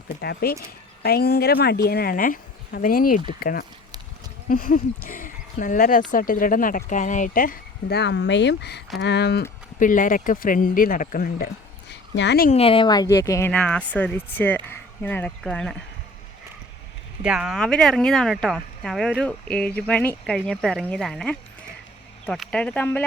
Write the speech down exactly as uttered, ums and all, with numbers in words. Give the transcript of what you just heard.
കുട്ടാപ്പി ഭയങ്കര മടിയനാണ്, അവനെ ഇനി എടുക്കണം. നല്ല രസമായിട്ട് ഇതിലൂടെ നടക്കാനായിട്ട്. ഇതാ അമ്മയും ആം, പിള്ളേരൊക്കെ ഫ്രണ്ടിൽ നടക്കുന്നുണ്ട്. ഞാനിങ്ങനെ വഴിയൊക്കെ ഇങ്ങനെ ആസ്വദിച്ച് ഇങ്ങനെ നടക്കുകയാണ്. രാവിലെ ഇറങ്ങിയതാണ് കേട്ടോ. രാവിലെ ഒരു ഏഴ് മണി കഴിഞ്ഞപ്പോൾ ഇറങ്ങിയതാണ്. തൊട്ടടുത്ത അമ്പലം.